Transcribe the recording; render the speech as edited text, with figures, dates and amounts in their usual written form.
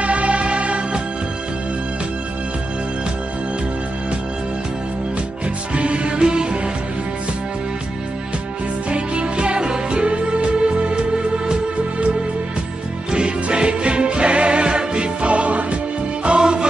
Experience is taking care of you. We've taken care before. Over.